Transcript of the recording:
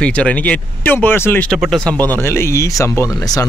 Feature എനിക്ക് ഏറ്റവും personally ഇഷ്ടപ്പെട്ട സംഭവം എന്ന് പറഞ്ഞാൽ ഈ സംഭവം തന്നെ.